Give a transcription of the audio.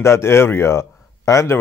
That area, and there